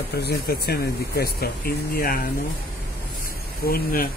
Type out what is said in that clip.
Rappresentazione di questo indiano con